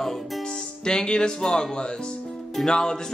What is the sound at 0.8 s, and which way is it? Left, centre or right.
Speech, centre.